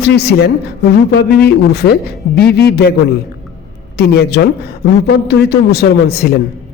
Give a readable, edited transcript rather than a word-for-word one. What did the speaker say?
স্ত্রী ছিলেন রূপা বিবি উরফে বিবি বেগনি। তিনি একজন রূপান্তরিত মুসলমান ছিলেন।